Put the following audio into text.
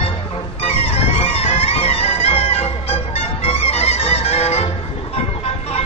(no speech)